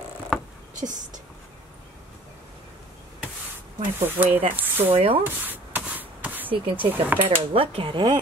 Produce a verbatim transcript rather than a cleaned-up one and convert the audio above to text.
Just wipe away that soil so you can take a better look at it.